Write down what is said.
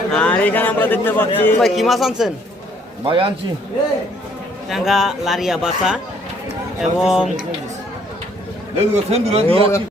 আর এখানে আমরা দেখতে পাচ্ছি, ভাই কি মাছ আনছেন? ভাই আনছি টাঙ্গা লারিয়া বাসা এবং।